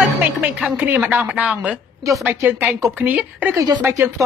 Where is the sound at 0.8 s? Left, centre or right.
Right.